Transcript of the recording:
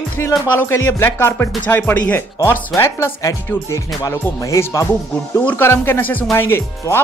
Thriller वालों के लिए ब्लैक कारपेट बिछाई पड़ी है और swag plus attitude देखने वालों को महेश बाबू गुंटूर करम के नशे सुंघाएंगे। तो आप।